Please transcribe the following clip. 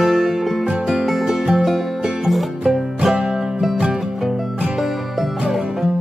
(no speech)